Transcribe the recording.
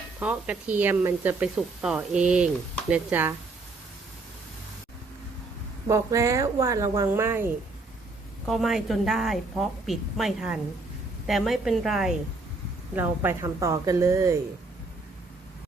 เพราะกระเทียมมันจะไปสุกต่อเองนะจ๊ะ บอกแล้วว่าระวังไหม้ ก็ไหม้จนได้ เพราะปิดไม่ทัน แต่ไม่เป็นไร เราไปทำต่อกันเลย